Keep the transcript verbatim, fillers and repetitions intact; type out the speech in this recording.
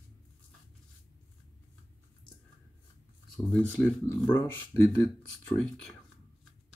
So this little brush did its trick.